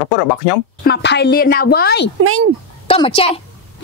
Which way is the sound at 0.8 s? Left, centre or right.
Left.